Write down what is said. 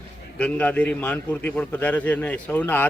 ગંગાદેરી માનપુરથી પણ પધારે છે અને સૌના.